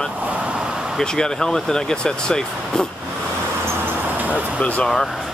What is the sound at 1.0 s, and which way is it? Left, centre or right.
Speech, centre.